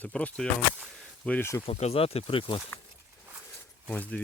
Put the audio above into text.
Це просто я вам вирішив показати приклад. Ось дивіться.